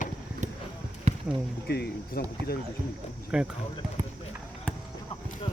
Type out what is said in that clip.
부상 복귀자들도 좀 있고. 그러니까.